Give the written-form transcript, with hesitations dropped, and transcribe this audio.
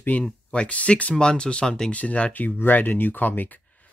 It's been like 6 months or something since I actually read a new comic.